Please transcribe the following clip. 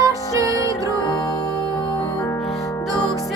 Найкращий друг, Дух.